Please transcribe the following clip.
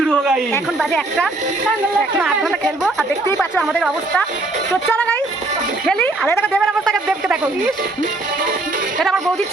এখন বাজে 1টা, এখন আধ ঘন্টা খেলবো। আর দেখতেই পাচ্ছ আমাদের অবস্থা। তো চলো গাইস খেলি। আর দেখো দেবের অবস্থা, দেবকে দেখো, ইস, এটা আমার বৌদির।